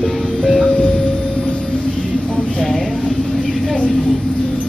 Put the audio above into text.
Santerre, Victor Hugo.